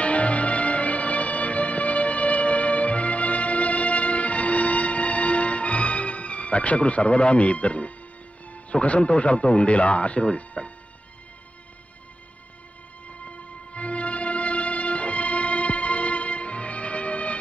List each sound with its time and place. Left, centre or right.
0.0 s music: left
8.5 s speech: left
13.7 s music: left